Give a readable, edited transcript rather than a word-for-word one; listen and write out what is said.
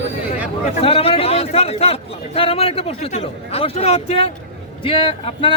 Sir, আমার একটা প্রশ্ন ছিল। প্রশ্নটা হচ্ছে যে আপনারা।